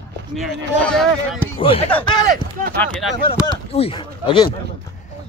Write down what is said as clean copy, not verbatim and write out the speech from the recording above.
Near, near. Uy, again.